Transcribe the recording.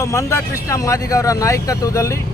ಮಂದಕೃಷ್ಣ ಮಾದಿಗ ಅವರ ನಾಯಕತ್ವದಲ್ಲಿ.